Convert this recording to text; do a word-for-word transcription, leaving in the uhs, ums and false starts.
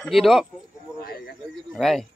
Gido. Rai.